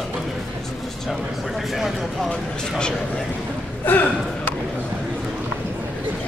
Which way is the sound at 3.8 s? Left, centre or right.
Left.